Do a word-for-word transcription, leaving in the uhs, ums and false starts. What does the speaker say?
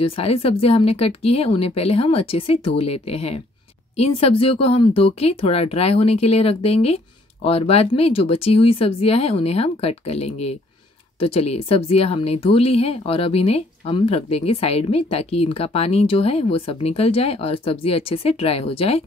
जो सारी सब्जियां हमने कट की है उन्हें पहले हम अच्छे से धो लेते हैं। इन सब्जियों को हम धो के थोड़ा ड्राई होने के लिए रख देंगे और बाद में जो बची हुई सब्जियां हैं उन्हें हम कट कर लेंगे। तो चलिए, सब्जियां हमने धो ली है और अब इन्हें हम रख देंगे साइड में ताकि इनका पानी जो है वो सब निकल जाए और सब्जियां अच्छे से ड्राई हो जाए।